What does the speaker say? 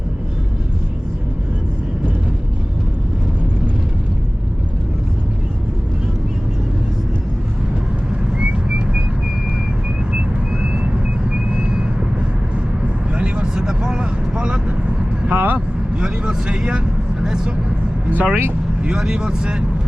You arrive da Poland? Huh? You arrive here adesso? Sorry? You arrive.